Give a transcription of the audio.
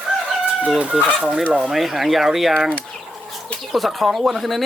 ดูสักทองนี่หล่อไหมหางยาวหรือยัง โอ้สักทองอ้วนขึ้นนะเนี่ย